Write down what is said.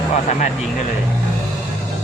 ก็สามารถยิงได้เลย